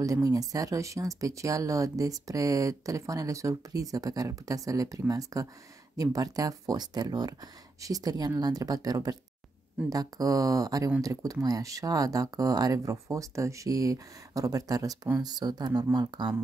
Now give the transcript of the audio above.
De mâine seară și în special despre telefoanele surpriză pe care ar putea să le primească din partea fostelor. Și Stelian l-a întrebat pe Robert dacă are un trecut mai așa, dacă are vreo fostă și Robert a răspuns, da, normal că am.